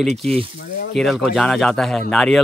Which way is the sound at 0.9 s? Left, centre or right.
Centre.